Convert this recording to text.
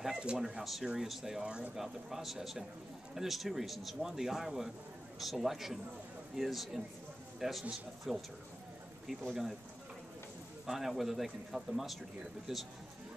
Have to wonder how serious they are about the process. And there's two reasons. One, the Iowa selection is in essence a filter. People are going to find out whether they can cut the mustard here, because